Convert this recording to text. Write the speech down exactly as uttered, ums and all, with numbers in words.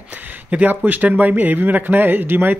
यदि आपको stand by में ए वी में रखना है H D M I.